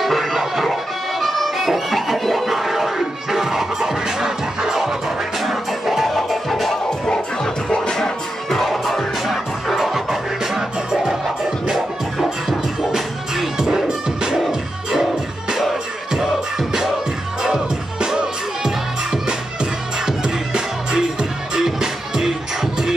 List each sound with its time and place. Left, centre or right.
0.0 s music: centre
5.4 s music: centre
7.7 s music: left
8.5 s music: centre
10.4 s music: right
11.7 s music: centre
13.6 s music: centre
16.1 s music: centre
18.0 s music: right